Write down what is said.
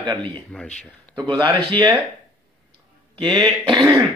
कर लिए। तो गुजारिश ये है कि।